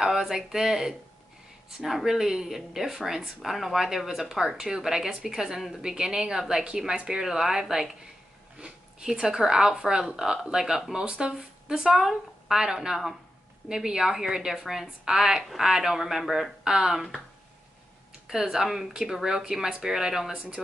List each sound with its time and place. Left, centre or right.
0.0 s speech: centre
18.2 s speech: centre